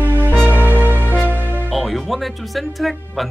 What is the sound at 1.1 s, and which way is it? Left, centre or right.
Music, left.